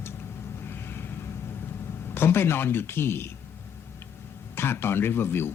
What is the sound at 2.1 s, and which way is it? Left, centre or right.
Speech, left.